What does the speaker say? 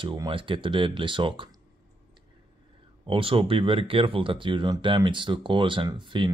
You might get a deadly shock. Also be very careful that you don't damage the coils and fins.